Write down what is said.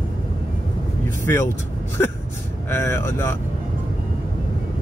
You failed on that.